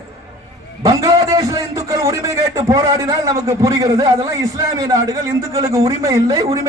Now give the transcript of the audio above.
பங்களாதேஷ்ல இந்துக்கள் உரிமை கேட்டு போராடினால் நமக்கு புரிகிறது. அதெல்லாம் இஸ்லாமிய நாடுகள், இந்துக்களுக்கு உரிமை இல்லை, உரிமை.